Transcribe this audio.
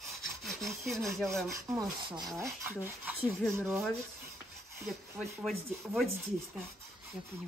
Интенсивно делаем массаж. Да. Тебе нравится? Вот здесь, да. Я понимаю.